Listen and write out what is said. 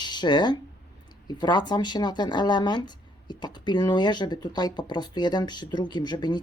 3 i wracam się na ten element i tak pilnuję, żeby tutaj po prostu jeden przy drugim, żeby nic.